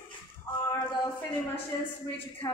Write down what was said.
Are the feeding machines which can